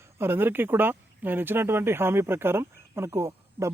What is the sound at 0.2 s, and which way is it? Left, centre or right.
Speech, right.